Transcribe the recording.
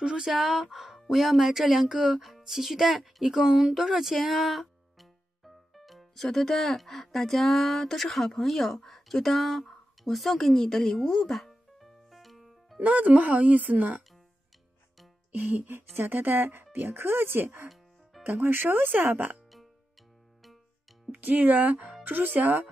猪猪侠，我要买这两个奇趣蛋，一共多少钱啊？小太太，大家都是好朋友，就当我送给你的礼物吧。那怎么好意思呢？嘿，小太太别客气，赶快收下吧。既然猪猪侠。